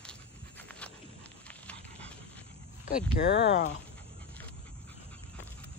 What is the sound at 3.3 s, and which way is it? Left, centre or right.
Speech, left.